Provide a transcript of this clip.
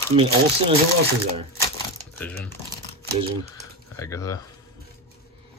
I mean, Olsen, and who else is there? Vision. Vision. Agatha.